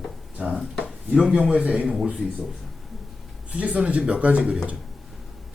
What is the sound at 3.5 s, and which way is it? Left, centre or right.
Speech, right.